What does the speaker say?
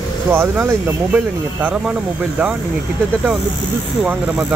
So அதனால் இந்த மொபைலை நீங்கள் தரமான மொபைல் தான், நீங்கள் கிட்டத்தட்ட வந்து புதுசு வாங்குற மாதிரி தான்.